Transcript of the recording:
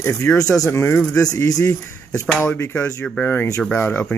If yours doesn't move this easy, it's probably because your bearings are bad up in